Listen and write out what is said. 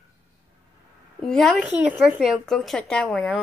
If you haven't seen the first video, go check that one out.